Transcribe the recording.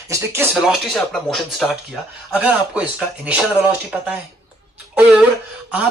इसने किस वेलोसिटी से अपना मोशन स्टार्ट किया, अगर आपको इसका इनिशियल वेलोसिटी पता है और आप।